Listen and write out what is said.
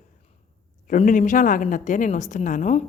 2 నిమిషాలు ఆగండి అత్తయ్య, నేను వస్తున్నాను.